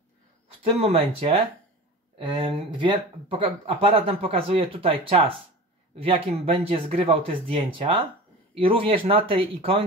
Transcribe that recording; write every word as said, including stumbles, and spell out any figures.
W tym momencie ym, wie, aparat nam pokazuje tutaj czas, w jakim będzie zgrywał te zdjęcia i również na tej ikonce.